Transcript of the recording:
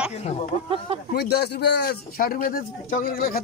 মুই 10 रुपया, 60 रुपया चॉकलेट।